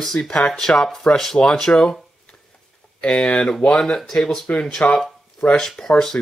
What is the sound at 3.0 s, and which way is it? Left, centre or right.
Speech, left.